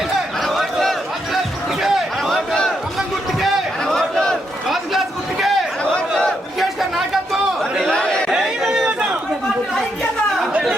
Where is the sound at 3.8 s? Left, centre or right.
Centre.